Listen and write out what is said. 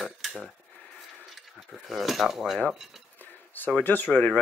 but I prefer it that way up. So we're just really